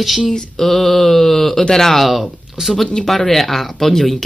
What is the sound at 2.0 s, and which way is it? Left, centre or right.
Speech, centre.